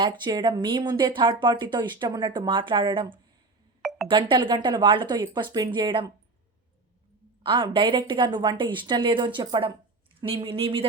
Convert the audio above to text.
చేయడం, మీ ముందే థర్డ్ పార్టీతో ఇష్టం ఉన్నట్టు మాట్లాడడం, గంటలు గంటలు వాళ్ళతో ఎక్కువ స్పెండ్ చేయడం, డైరెక్ట్గా నువ్వంటే ఇష్టం లేదు అని చెప్పడం, నీ మీద.